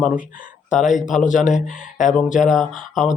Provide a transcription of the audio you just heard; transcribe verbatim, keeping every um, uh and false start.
মানুষ তারাই ভালো জানে এবং যারা আমাদের।